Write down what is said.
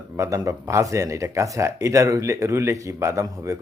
বাদামটা ভাজেন, এটা কাঁচা, এটা রুইলে কি বাদাম হবে?